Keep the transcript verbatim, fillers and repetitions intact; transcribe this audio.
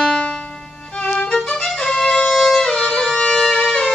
(no speech)